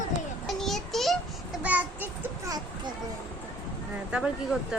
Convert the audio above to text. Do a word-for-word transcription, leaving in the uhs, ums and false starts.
নিয়েছি, তবে একটু ফ্যাটকা করে। হ্যাঁ, তারপর কি করতে?